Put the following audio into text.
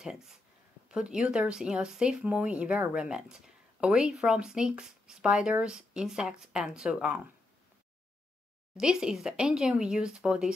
Put users in a safe mowing environment, away from snakes, spiders, insects, and so on. This is the engine we used for this.